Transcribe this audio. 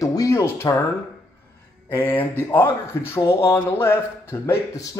The wheels turn and the auger control on the left to make the snow.